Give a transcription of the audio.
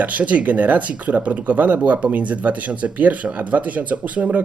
Trzeciej generacji, która produkowana była pomiędzy 2001 a 2008 rokiem.